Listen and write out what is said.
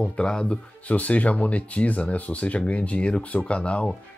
Encontrado, se você já monetiza, né? Se você já ganha dinheiro com o seu canal.